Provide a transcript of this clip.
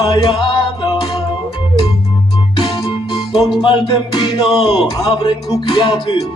Jana. Pod paltem wino, a w ręku kwiaty.